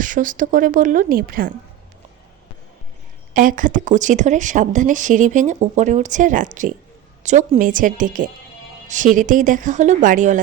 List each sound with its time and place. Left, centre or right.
0.0 s speech: right
3.3 s speech: right